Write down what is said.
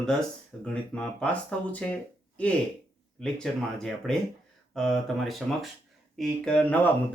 10 ગણિતમાં પાસ થવું છે એ લેક્ચરમાં આજે આપણે તમારી સમક્ષ એક નવા મુદ્દા.